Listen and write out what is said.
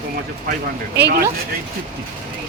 কম আছে 500। এইগুলো? 850।